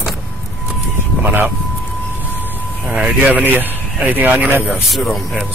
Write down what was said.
Come on out. All right, do you have anything on you, man? I ain't got shit on me. Yeah.